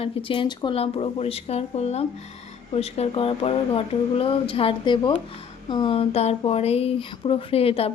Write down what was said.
আর কি চেঞ্জ করলাম, পুরো পরিষ্কার করলাম। পরিষ্কার করার পর ঘরটরগুলো ঝাড় দেবো, তারপরেই পুরো ফ্রেশ।